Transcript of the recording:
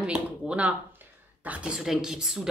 Wegen Corona. Dachte ich so, dann gibst du